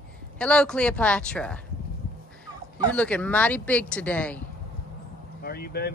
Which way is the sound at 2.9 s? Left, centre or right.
Centre.